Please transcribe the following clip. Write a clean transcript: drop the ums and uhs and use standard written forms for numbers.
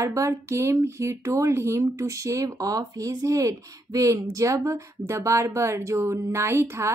Barber came he told him to shave off his head. When जब the barber जो नाई था।